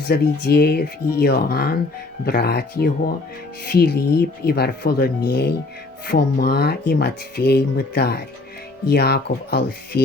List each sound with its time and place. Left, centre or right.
0.1 s speech: left